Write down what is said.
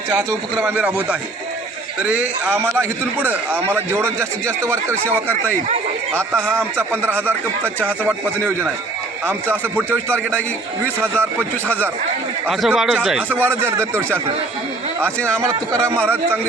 चहाचा उपक्रम आम्ही राबवत आहे. तरी आम्हाला इथून पुढं आम्हाला जेवढं जास्तीत जास्त वारकरी सेवा करता येईल. आता हा आमचा 15,000 कपचा चहाचं वाटपाचं नियोजन आहे. आमचं असं पुढच्या वर्षी टार्गेट आहे की 20,000, 25,000 असं वाढत जाईल. असं वाढत जाईल दरवर्षी. असं असे आम्हाला तुकाराम महाराज चांगली.